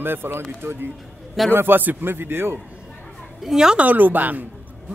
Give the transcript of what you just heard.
Mais Falon Bitodi. Faut supprimer vidéo. Yango na oloba.